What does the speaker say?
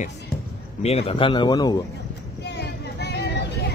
Bien atacando al Guanugo.